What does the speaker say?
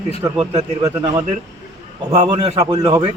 ত্রিস্তর পঞ্চায়েত নির্বাচনে আমাদের অভাবনীয় সাফল্য হবে।